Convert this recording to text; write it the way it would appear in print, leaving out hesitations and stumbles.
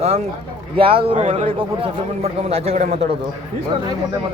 ಯಾವ್ದು ಒಳಗಡೆ ಹೋಗ್ಬಿಟ್ಟು ಸೆಟಲ್ಮೆಂಟ್ ಮಾಡ್ಕೊಂಬಂದು ಆಚೆ ಕಡೆ ಮಾತಾಡೋದು, ಮುಂದೆ.